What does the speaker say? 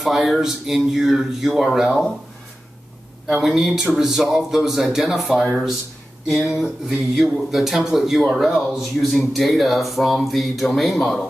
Identifiers in your URL, and we need to resolve those identifiers in the template URLs using data from the domain model.